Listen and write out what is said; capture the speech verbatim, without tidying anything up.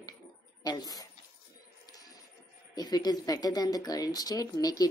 Else, if it is better than the current state, make it.